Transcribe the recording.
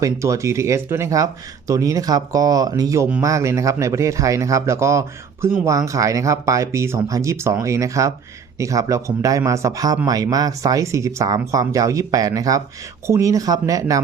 เป็นตัว GTS ด้วยนะครับ ตัวนี้นะครับก็นิยมมากเลยนะครับในประเทศไทยนะครับ แล้วก็เพิ่งวางขายนะครับปลายปี 2022 เองนะครับนี่ครับแล้วผมได้มาสภาพใหม่มากไซส์ 43 ความยาว 28 นะครับ คู่นี้นะครับแนะนำ